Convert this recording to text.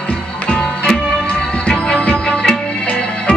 (no speech)